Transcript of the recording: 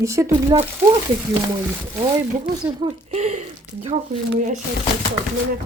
І ще тут для котиків моїх. Ой, боже мой. Дякую, моя щастя. Мене.